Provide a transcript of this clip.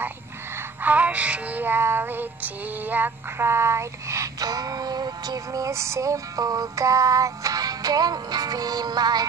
Harsh reality, I cried. Can you give me a simple guide? Can you be my